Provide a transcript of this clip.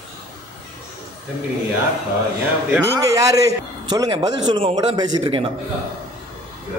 தம்பி, நீங்க யாருப்பா? ஏன் அப்படி? நீங்க யாரு சொல்லுங்க, பதில் சொல்லுங்க. உங்கள்ட்ட தான் பேசிட்டு இருக்கேன் நான்.